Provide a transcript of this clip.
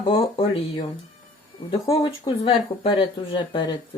Або олію. В духовочку зверху перед.